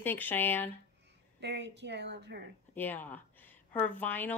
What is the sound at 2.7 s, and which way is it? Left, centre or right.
A woman's voice, centre.